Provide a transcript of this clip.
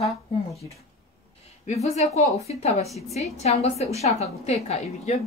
H'umuriro. Bivuze ko ufite abashyitsi cyangwa se ushaka guteka ibiryo.